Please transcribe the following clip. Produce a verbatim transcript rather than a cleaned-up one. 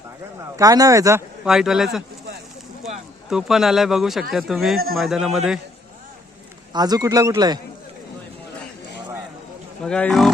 काय नाव आहे याचा व्हाईटवाल्याचं? तुफान आलाय, बघू शकता तुम्ही मैदानामध्ये. आजू कुठला कुठला आहे बघा यो.